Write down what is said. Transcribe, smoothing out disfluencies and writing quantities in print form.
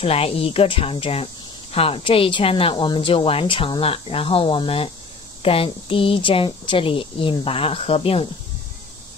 出来一个长针。好，这一圈呢我们就完成了。然后我们跟第一针这里引拔合并。